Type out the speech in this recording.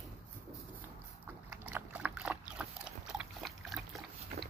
(no speech)